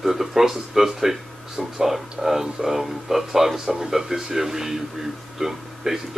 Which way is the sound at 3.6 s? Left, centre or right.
Right.